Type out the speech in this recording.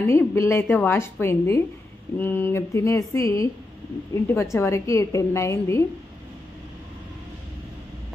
అని బిల్ అయితే వాసిపోయింది. తినేసి ఇంటికి వచ్చే వరకు 10 అయింది.